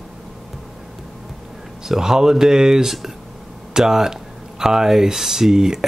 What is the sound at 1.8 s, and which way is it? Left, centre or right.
Speech, centre.